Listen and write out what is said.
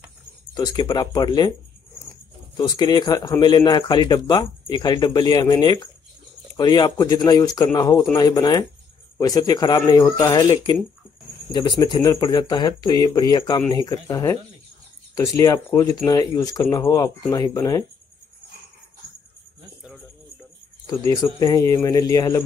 तो इसके ऊपर आप पढ़ लें। तो उसके लिए हमें लेना है खाली डब्बा। ये खाली डब्बा लिया है मैंने एक, और ये आपको जितना यूज करना हो उतना ही बनाएं। वैसे तो ये ख़राब नहीं होता है, लेकिन जब इसमें थिनर पड़ जाता है तो ये बढ़िया काम नहीं करता है। तो इसलिए आपको जितना यूज करना हो आप उतना ही बनाएं। तो देख सकते हैं ये मैंने लिया है।